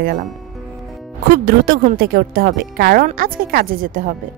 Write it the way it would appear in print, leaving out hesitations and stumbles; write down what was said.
গেলাম। খুব দ্রুত ঘুম থেকে উঠতে হবে, কারণ আজকে কাজে যেতে হবে।